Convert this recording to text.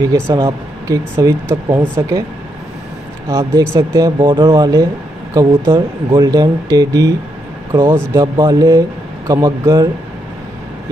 Notification आपके सभी तक पहुंच सके। आप देख सकते हैं बॉर्डर वाले कबूतर, golden teddy, cross dub वाले, कमग्गर।